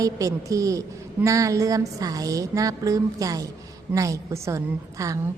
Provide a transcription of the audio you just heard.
เป็นที่น่าเลื่อมใสน่าปลื้มใจในกุศลทั้ง